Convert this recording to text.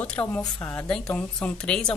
Outra almofada, então são três.